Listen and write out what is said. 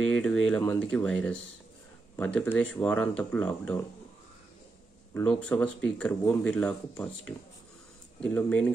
7,000 మందికి virus. Madhya Pradesh వారాంతపు lockdown. Lok Sabha speaker ఓం బిర్లాకు positive. దీనిలో main.